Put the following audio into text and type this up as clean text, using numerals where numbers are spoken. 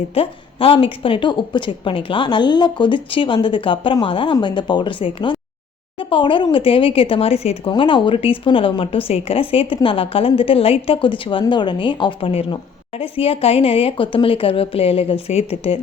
சேர்த்து நல்லா மிக்ஸ் பண்ணிவிட்டு உப்பு செக் பண்ணிக்கலாம். நல்லா கொதித்து வந்ததுக்கு அப்புறமா தான் நம்ம இந்த பவுடர் சேர்க்கணும். இந்த பவுடர் உங்கள் தேவைக்கு ஏற்ற மாதிரி சேர்த்துக்கோங்க. நான் 1 டீஸ்பூன் அளவு மட்டும் சேர்க்குறேன். சேர்த்துட்டு நல்லா கலந்துட்டு லைட்டாக கொதித்து வந்த உடனே ஆஃப் பண்ணிடணும். கடைசியாக கை நிறைய கொத்தமல்லி கருவேப்பிலை இலைகள் சேர்த்துட்டு.